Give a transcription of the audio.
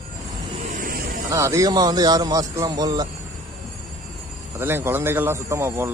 ஆனால் அதிகமாக வந்து யாரும் மாஸ்க்லாம் போடல. அதுலேயும் குழந்தைகள்லாம் சுத்தமாக போடல.